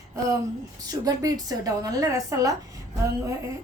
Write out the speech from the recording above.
Sugar beads കേട്ടോ. നല്ല രസമുള്ള.